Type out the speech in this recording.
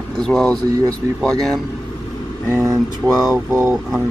as well as a USB plug-in and 12 volt,